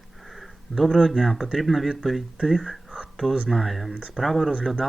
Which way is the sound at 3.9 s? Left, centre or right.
Right.